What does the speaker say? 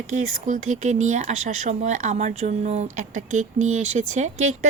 School থেকে নিয়ে আসার সময় আমার জন্য একটা কেক নিয়ে এসেছে। কেকটা।